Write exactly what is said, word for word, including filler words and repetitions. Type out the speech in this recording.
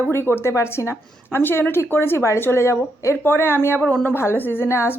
ঘুরি করতে পারছি না। আমি সেই জন্য ঠিক করেছি বাড়ি চলে যাব। এরপরে আমি আবার অন্য ভালো সিজনে আসবো।